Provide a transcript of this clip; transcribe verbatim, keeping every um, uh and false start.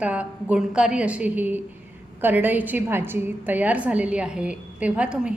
गुणकारी अशी ही करडईची भाजी तयार झालेली आहे. तेव्हा तुम्ही.